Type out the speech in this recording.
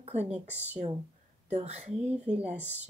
Connexion, de révélation.